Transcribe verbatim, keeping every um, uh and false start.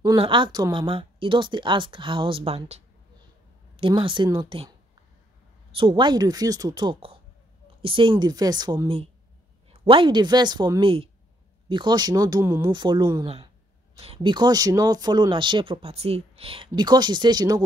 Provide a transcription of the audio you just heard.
Una actor mama, e don still ask her husband. The man say nothing. So why you refuse to talk? He say him dey vex for me. Why you dey vex for me? Because she no do mumu follow una. Because she no follow una share property. Because she say she no go.